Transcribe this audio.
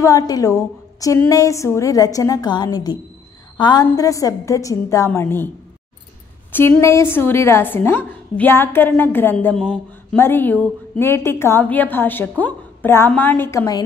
వాటిలో చిన్నయసూరి రచన కానిది ఆంధ్ర శబ్ద చింతామణి. చిన్నయసూరి రాసిన వ్యాకరణ గ్రంథము మరియు నేటి కావ్య భాషకు ప్రామాణికమైన.